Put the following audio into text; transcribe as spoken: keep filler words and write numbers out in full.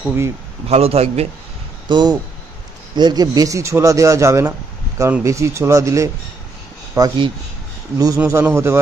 খুবই ভালো থাকবে। তো এদেরকে বেশি ছোলা দেওয়া যাবে না, কারণ বেশি ছোলা দিলে পাখির লুজ মোশনও হতে পারে।